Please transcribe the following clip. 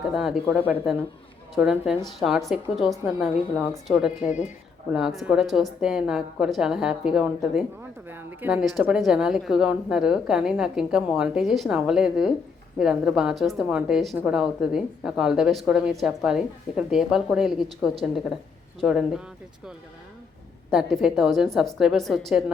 కదా, అది కూడా పెడతాను. చూడండి ఫ్రెండ్స్, షార్ట్స్ ఎక్కువ చూస్తున్నారు నావి, వ్లాగ్స్ చూడట్లేదు. వ్లాగ్స్ కూడా చూస్తే నాకు కూడా చాలా హ్యాపీగా ఉంటుంది. నన్ను ఇష్టపడే జనాలు ఎక్కువగా ఉంటున్నారు, కానీ నాకు ఇంకా మానిటైజేషన్ అవ్వలేదు. మీరు అందరూ బాగా చూస్తే మానిటైజేషన్ కూడా అవుతుంది. నాకు all the best కూడా మీరు చెప్పాలి. ఇక్కడ దీపాలు కూడా వెలిగించుకోవచ్చండి. ఇక్కడ చూడండి, 35,000 సబ్స్క్రైబర్స్ వచ్చారు.